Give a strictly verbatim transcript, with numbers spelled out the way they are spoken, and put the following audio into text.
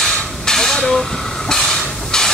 Au revoir.